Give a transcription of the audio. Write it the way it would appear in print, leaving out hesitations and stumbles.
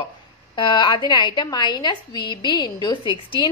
അതിനായിട്ട് minus VB into 16.